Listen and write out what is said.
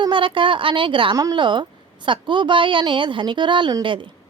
మెరక అనే గ్రామంలో సక్కుబాయి అనే ధనికురాలుండేది.